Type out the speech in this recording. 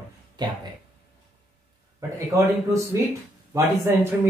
Kappa. But according to Sweet, what is the intermediate?